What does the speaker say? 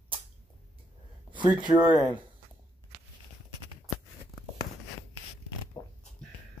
Featuring.